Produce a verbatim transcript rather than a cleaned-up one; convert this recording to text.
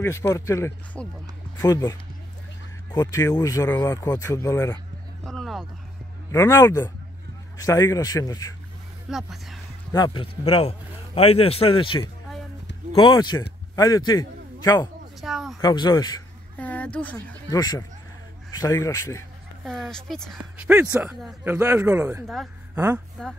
Sport ili? Fudbal. Fudbal. Ko ti je uzor ovako od fudbalera? Ronaldo. Ronaldo? Šta igraš inače? Napad. Napred, bravo. Ajde sledeći. Ko hoće? Ajde ti. Ćao. Ćao. Kako zoveš? E, Dušan. Dušan. Šta igraš ti? E, špica. Špica? Da. Jel daješ golove? Da. A? Da.